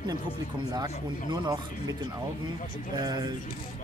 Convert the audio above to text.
Im Publikum lag und nur noch mit den Augen.